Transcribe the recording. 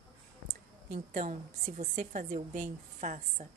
Então, se você fazer o bem, faça.